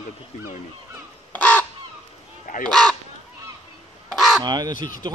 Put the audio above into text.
Dat doet hij mooi niet. Ja joh. Maar dan zit je toch.